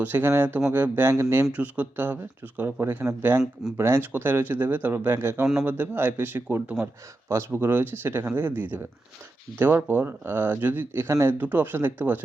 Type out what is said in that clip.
সেখানে তোমাকে bank name choose করতে হবে। চুজ করার পরে এখানে ব্যাঙ্ক ব্রাঞ্চ কোথায় রয়েছে দেবে, তারপর bank account number দেবে, আইএফএসসি কোড তোমার পাসবুকে রয়েছে সেটা এখান থেকে দিয়ে দেবে। দেওয়ার পর যদি এখানে দুটো অপশান দেখতে পাচ্ছ।